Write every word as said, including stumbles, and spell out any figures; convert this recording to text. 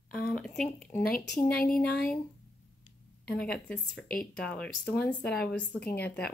Um, I think nineteen ninety-nine, and I got this for eight dollars. The ones that I was looking at that